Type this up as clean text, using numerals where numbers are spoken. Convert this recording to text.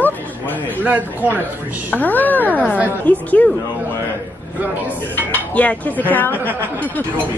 Red cornet fish. Ah, he's cute. No way. Yeah, kiss a cow.